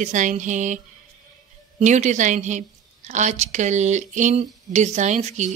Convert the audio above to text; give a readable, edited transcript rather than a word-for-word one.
Design है, new design है। आजकल इन डिज़ाइंस की।